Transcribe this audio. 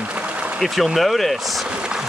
If you'll notice,